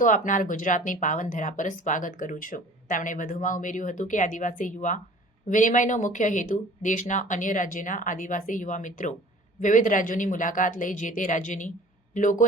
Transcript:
આપનાર ગુજરાતની પાવન ધરા પર સ્વાગત કરું છું. તેમણે વધુમાં ઉમેર્યું હતું કે આદિવાસી યુવા વિનિમયનો મુખ્ય હેતુ દેશના અન્ય રાજ્યના આદિવાસી યુવા મિત્રો વિવિધ રાજ્યોની મુલાકાત લઈ જે તે રાજ્યની લોકો.